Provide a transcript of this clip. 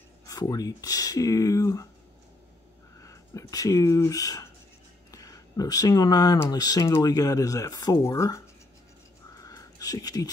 42. No twos. No single 9. Only single we got is at 4. 62.